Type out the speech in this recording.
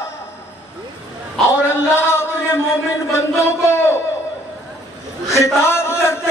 और अल्लाह अपने मोमिन बंदों को खिताब करते।